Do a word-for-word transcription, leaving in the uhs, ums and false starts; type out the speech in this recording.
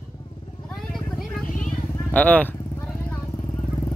Heeh.